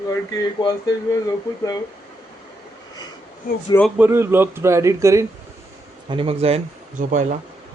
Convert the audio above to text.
आणखी 1 वाजता झोपत आहे. ब्लॉग बनवेल, ब्लॉग थोडा एडिट करीन आणि मग जाईन झोपायला.